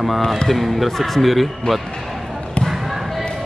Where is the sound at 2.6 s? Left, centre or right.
Centre.